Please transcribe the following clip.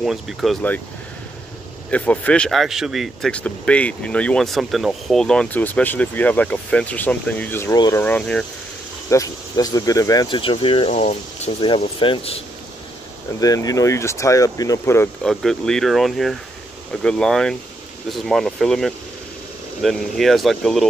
Ones, because like if a fish actually takes the bait, you know, you want something to hold on to, especially if you have like a fence or something, you just roll it around here. That's the good advantage of here, since they have a fence. And then, you know, you just tie up, you know, put a good leader on here, a good line. This is monofilament. Then he has like the little